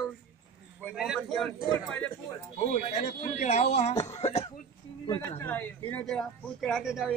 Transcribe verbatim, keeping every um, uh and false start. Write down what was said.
पहले फूल, फूल, पहले फूल, फूल, पहले फूल चढ़ाओ वहाँ। पहले फूल तीन जगह चढ़ाइए। तीनों जगह फूल चढ़ाते जाओ।